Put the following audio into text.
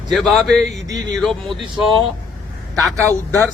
যেভাবে ইডি নীরব মোদী সহ টাকা উদ্ধার।